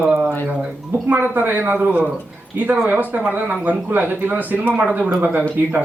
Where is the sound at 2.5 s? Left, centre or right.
Right.